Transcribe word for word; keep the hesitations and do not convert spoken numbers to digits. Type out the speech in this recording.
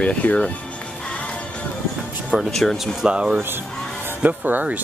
Here, and some furniture and some flowers. No Ferraris.